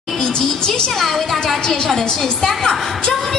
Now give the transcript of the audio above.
以及接下来为大家介绍的是3号中日。